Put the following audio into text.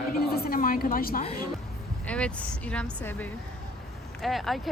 Hepinize selam arkadaşlar. Evet, İrem SB.